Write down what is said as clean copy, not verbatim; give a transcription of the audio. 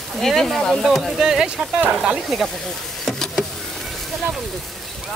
দিয়ে দিয়ে এই সবটা ডালিস নি কাপড়।